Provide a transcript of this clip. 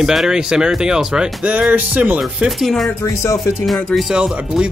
Battery, same everything else, right? They're similar. 1500 3 cell, 1500 3 cell. I believe